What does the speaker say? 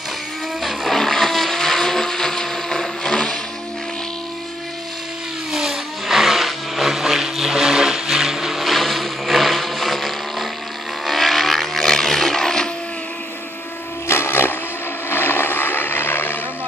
(no speech)